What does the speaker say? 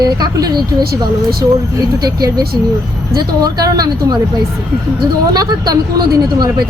কাকুলির একটু বেশি ভালোবাসি, ওর একটু টেক কেয়ার বেশি নিও, যেহেতু ওর কারণে আমি তোমারে পাইছি। যদি ও না থাকতো আমি কোনোদিনই তোমার পাইতাম।